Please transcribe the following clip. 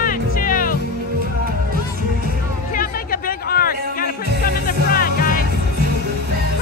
Too. You can't make a big arc. You gotta put some in the front, guys.